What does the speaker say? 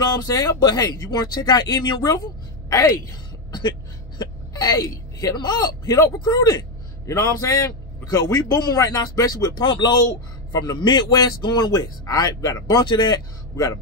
Know what I'm saying? But hey, you want to check out Indian River? Hey, hey, hit them up. Hit up recruiting. You know what I'm saying? Because we booming right now, especially with pump load from the Midwest going west. All right, we got a bunch of that. We got a